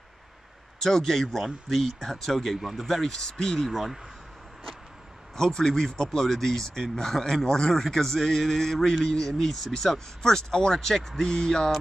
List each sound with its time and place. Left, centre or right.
0.7 s speech: centre
3.6 s speech: centre
5.3 s speech: centre
8.9 s speech: centre
9.3 s speech: centre